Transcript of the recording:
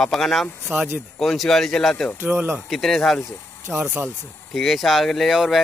पापा का नाम? साजिद। कौन सी गाड़ी चलाते हो? ट्रोला। कितने साल से? 4 साल से। ठीक है, इसे आगे ले जाओ और।